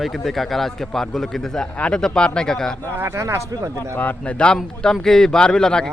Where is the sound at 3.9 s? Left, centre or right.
Left.